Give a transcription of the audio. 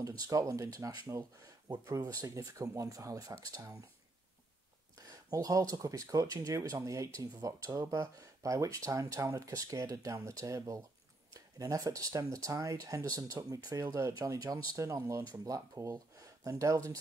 And Scotland international, would prove a significant one for Halifax Town. Mulhall took up his coaching duties on the 18th of October, by which time Town had cascaded down the table. In an effort to stem the tide, Henderson took midfielder Johnny Johnston on loan from Blackpool, then delved into